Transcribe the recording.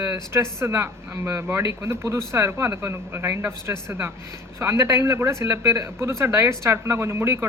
Stress தான். நம்ம பாடிக்கு வந்து புதுசாக இருக்கும், அது கொஞ்சம் kind of stress தான். ஸோ அந்த டைமில் கூட சில பேர் புதுசாக டயட் ஸ்டார்ட் பண்ணால் கொஞ்சம் முடி.